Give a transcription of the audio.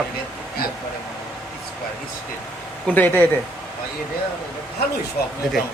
একবারে মানে square straight. কোনটা? এটা এটা? এটা ভালোই সব। এটা।